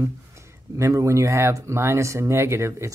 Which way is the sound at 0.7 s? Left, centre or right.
Right.